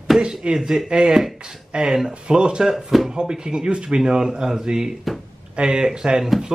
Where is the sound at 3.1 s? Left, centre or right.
Right.